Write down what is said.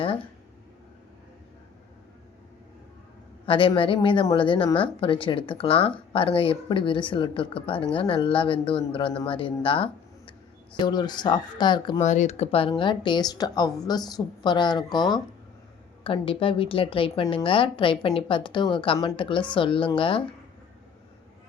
அதே மாதிரி மீதம் உள்ளதையும் நம்ம பொரித்து எடுத்துக்கலாம். பாருங்கள் எப்படி விரிசல் விட்டு இருக்குது பாருங்கள். நல்லா வெந்து வந்துடும். அந்த மாதிரி இருந்தால் எவ்வளோ ஒரு சாஃப்டாக இருக்க மாதிரி இருக்குது பாருங்கள். டேஸ்ட்டு அவ்வளோ சூப்பராக இருக்கும். கண்டிப்பாக வீட்டில் ட்ரை பண்ணுங்கள். ட்ரை பண்ணி பார்த்துட்டு உங்கள் கமெண்ட்டுக்குள்ளே சொல்லுங்கள்.